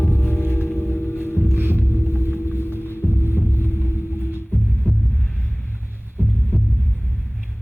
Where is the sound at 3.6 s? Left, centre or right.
Right.